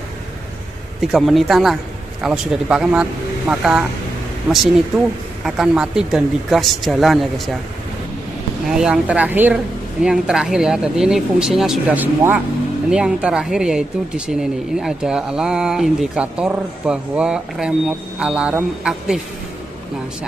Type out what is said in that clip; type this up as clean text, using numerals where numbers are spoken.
3 menitan lah. Kalau sudah dipakai maka mesin itu akan mati dan digas jalan ya guys ya. Nah, yang terakhir, ini yang terakhir ya. Tadi ini fungsinya sudah semua. Ini yang terakhir yaitu di sini nih. Ini ada alat indikator bahwa remote alarm aktif. Nah, saya